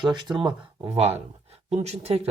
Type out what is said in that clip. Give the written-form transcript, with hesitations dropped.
Karşılaştırma var mı? Bunun için tekrar